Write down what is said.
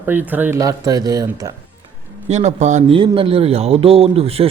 ಈ ಥರ ಇಲ್ಲಿ ಆಗ್ತಾ ಇದೆ ಅಂತ. ಏನಪ್ಪ, ನೀರಿನಲ್ಲಿರೋ ಯಾವುದೋ ಒಂದು ವಿಶೇಷ.